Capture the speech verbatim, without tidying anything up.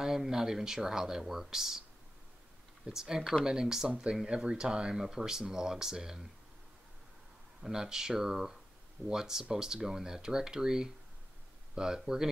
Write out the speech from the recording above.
I'm not even sure how that works. It's incrementing something every time a person logs in. I'm not sure what's supposed to go in that directory, but we're gonna